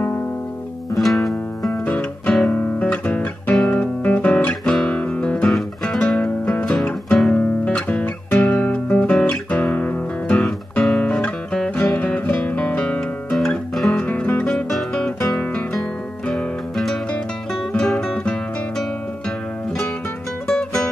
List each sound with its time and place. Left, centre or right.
0.9 s music: centre
1.9 s music: centre
3.7 s guitar: centre
5.5 s music: centre
10.4 s guitar: centre
11.9 s music: centre
13.9 s music: centre